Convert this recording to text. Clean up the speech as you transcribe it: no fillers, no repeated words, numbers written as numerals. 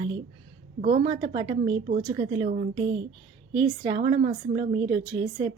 గోమాత పటం మీ పూజ గదిలో ఉంటే ఈ శ్రావణ మాసంలో మీరు చేసే